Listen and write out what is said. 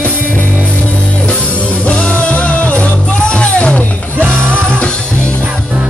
โอ้ไป